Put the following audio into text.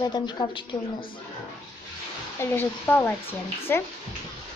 В этом шкафчике у нас лежит полотенце.